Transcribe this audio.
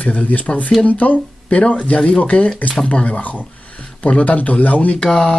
Del 10%, pero ya digo que están por debajo. Por lo tanto, la única